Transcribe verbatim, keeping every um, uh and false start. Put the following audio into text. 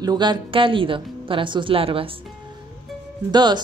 Lugar cálido para sus larvas. dos.